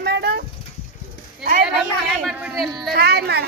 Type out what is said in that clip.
ಮಾಡು. ಹಾಯ್ ಮಾಡು.